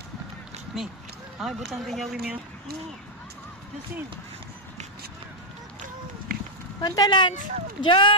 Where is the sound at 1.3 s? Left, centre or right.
Centre.